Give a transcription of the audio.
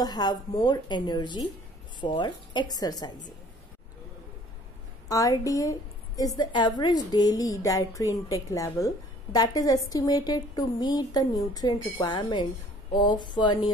Have more energy for exercising. RDA is the average daily dietary intake level that is estimated to meet the nutrient requirement of